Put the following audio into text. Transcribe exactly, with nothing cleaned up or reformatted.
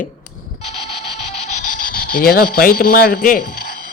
இது ஏதோ ஃபைட்டு மாதிரி இருக்குது.